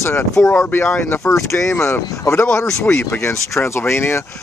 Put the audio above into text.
Had 4 RBI in the first game of a doubleheader sweep against Transylvania.